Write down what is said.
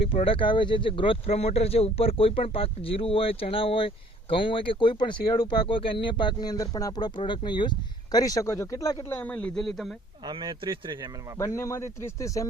Product આવે છે જે ગ્રોથ પ્રમોટર છે. ઉપર કોઈ પણ પાક, જીરું હોય, ચણા હોય, ઘઉં હોય કે કોઈ પણ શિયાળુ પાક હોય કે અન્ય પાકની અંદર પણ આપણો પ્રોડક્ટનો યુઝ કરી શકો છો. કેટલા કેટલા એમએલ લીધેલી તમે? અમે 30-30 ml. બંનેમાંથી 30-30.